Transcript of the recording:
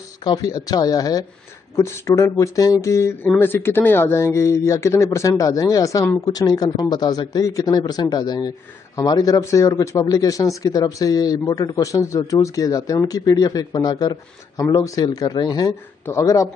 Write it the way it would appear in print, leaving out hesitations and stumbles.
काफ़ी अच्छा आया है। कुछ स्टूडेंट पूछते हैं कि इनमें से कितने आ जाएंगे या कितने परसेंट आ जाएंगे, ऐसा हम कुछ नहीं कंफर्म बता सकते कि कितने परसेंट आ जाएंगे। हमारी तरफ से और कुछ पब्लिकेशंस की तरफ से ये इंपॉर्टेंट क्वेश्चंस जो चूज़ किए जाते हैं उनकी PDF एक बनाकर हम लोग सेल कर रहे हैं। तो अगर आप